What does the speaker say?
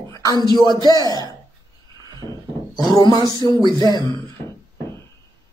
And you are there romancing with them.